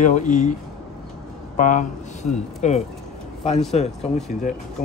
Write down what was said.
61842，斑色中型的。